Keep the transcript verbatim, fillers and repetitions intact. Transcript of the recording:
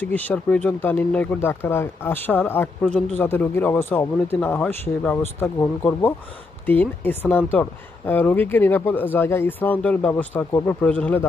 চিকিৎসার প্রয়োজন তা নির্ণয় করে ডাক্তার আসার আগ পর্যন্ত যাতে রোগীর অবস্থা অবনতি না হয় সে ব্যবস্থা গ্রহণ করব। তিন, স্থানান্তর। রোগীকে নিরাপদ জায়গায় স্থানান্তরের ব্যবস্থা করব। প্রয়োজন হলে।